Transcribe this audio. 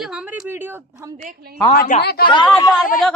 हमारी वीडियो हम देख लेंगे। हाँ, जा। जा, जा, जा।